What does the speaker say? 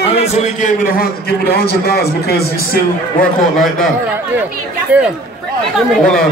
I only gave me the $100 because you still work out like that. All right, yeah. Hold on.